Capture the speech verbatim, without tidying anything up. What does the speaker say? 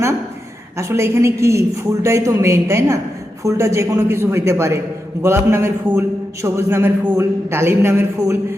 না। আসলে এখানে কি ফুলটাই তো মেইন, তাই না? ফুলটা যে কোনো কিছু হইতে পারে, গোলাপ নামের ফুল, সবুজ নামের ফুল, ডালিম নামের ফুল।